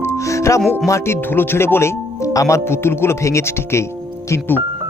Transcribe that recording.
রামু মাটির ধুলো ঝেড়ে বলে, আমার পুতুলগুলো ভেঙেছে ঠিকই, কিন্তু